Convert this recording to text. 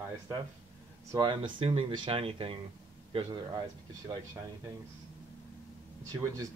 Eye stuff. So I'm assuming the shiny thing goes with her eyes because she likes shiny things. She wouldn't just